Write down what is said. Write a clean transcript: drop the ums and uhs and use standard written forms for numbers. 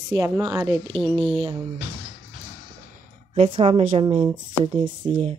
See, I've not added any vertical measurements to this yet.